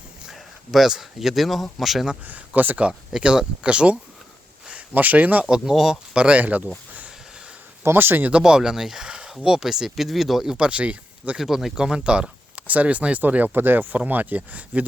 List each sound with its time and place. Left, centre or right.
0.3 s speech: centre
2.2 s speech: right
3.2 s speech: centre
4.9 s speech: right
5.5 s speech: centre
6.1 s speech: right
7.9 s speech: right
8.3 s speech: centre
9.0 s a sound: right
9.4 s speech: centre
11.3 s speech: centre
11.7 s speech: centre